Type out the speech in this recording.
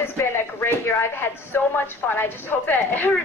It's been a great year. I've had so much fun. I just hope that everybody.